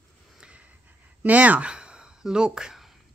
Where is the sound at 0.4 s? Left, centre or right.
Centre.